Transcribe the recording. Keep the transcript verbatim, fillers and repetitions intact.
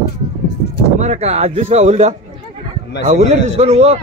కుమారక్క అది తీసుకో ఉల్లిడా, ఆ ఉల్లిడి తీసుకో నువ్వు.